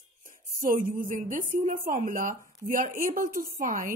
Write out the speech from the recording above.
So using this Euler formula, we are able to find